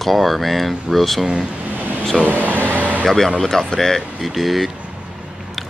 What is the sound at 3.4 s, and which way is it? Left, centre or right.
Speech, centre.